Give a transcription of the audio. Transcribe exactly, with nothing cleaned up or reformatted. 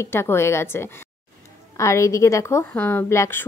ঠিকঠাক হয়ে গেছে। আর এইদিকে দেখো ব্ল্যাক।